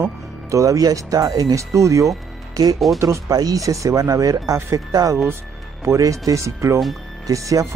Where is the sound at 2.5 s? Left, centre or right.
Right.